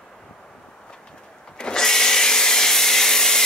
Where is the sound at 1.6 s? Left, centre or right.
Centre.